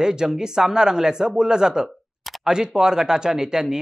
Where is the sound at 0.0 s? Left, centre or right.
Right.